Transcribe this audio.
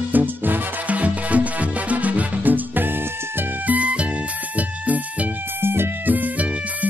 (no speech)